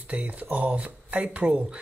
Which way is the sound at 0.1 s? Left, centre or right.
Right.